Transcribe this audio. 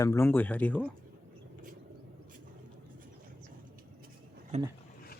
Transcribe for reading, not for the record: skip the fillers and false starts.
લુંગુ હરી હો. હેને.